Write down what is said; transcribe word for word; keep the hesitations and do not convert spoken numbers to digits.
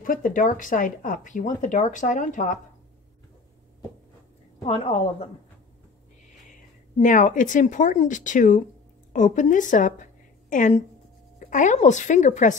Put the dark side up. You want the dark side on top on all of them. Now, it's important to open this up, and I almost finger press.